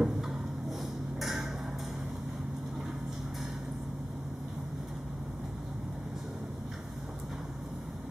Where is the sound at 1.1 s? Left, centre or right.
Centre.